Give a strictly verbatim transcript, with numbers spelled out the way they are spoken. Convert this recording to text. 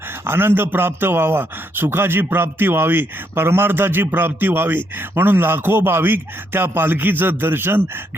आनंद प्राप्त व्हावा, सुखाची प्राप्ती व्हावी, परमार्थाची प्राप्ती व्हावी म्हणून लाखो भाविक त्या पालखीचं दर्शन.